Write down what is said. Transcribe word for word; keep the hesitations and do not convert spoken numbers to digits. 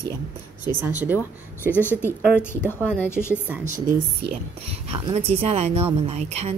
cm，所以三十六啊，所以这是第二题的话呢，就是三十六 cm。好，那么接下来呢，我们来看。